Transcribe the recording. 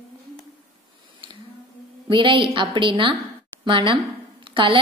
விரை அப்படின்னா மனம், கல.